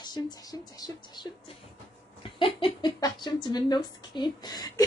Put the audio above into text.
حشمت حشمت حشمت حشمت حشمت منه مسكين.